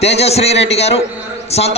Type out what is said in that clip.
తేజశ్రీ రెడ్డి గారు.